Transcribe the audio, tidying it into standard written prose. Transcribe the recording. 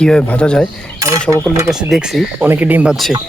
কীভাবে ভাজা যায়। আমি সকলের কাছে দেখছি অনেকে ডিম ভাজছে।